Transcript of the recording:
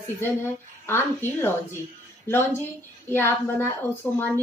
Season है आम की लौंजी। लौंजी या आप बना उसको मान।